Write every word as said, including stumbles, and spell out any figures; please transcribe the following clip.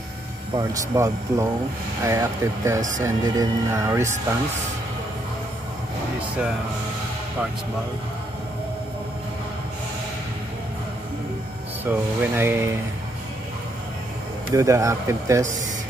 Purge valve flow. I active test and didn't uh, response. This uh, purge valve. So when I do the active test,